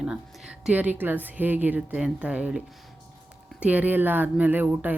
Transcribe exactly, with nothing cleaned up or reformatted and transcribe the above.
Theory class ಹೇಗಿರುತ್ತೆ ಅಂತ ಹೇಳಿ. ಥಿಯರಿ ಎಲ್ಲ ಆದಮೇಲೆ ಊಟ.